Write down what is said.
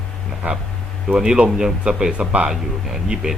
นะครับตัวนี้ลมยังสเปซสปาอยู่เนี่ย